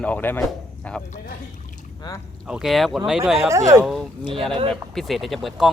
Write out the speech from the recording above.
ออกได้ไหมนะครับ โอเคครับกดไลค์ด้วยครับ เดี๋ยวมีอะไรแบบพิเศษเดี๋ยวจะเปิดกล้อง